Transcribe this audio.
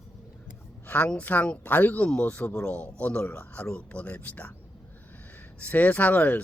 항상 밝은 모습으로 오늘 하루 보냅시다. 세상을